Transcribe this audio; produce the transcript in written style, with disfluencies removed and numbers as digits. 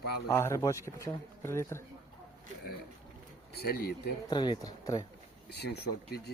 А грибочки по чому? 3 літри? Це літр. 3 літри. 3. 750.